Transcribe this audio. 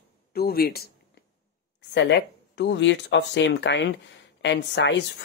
Two weeds. Select two weeds of same kind and size.